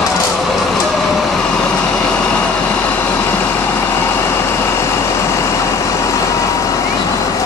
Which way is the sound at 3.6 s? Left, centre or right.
Left.